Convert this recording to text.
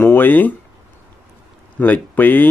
1លេខ2។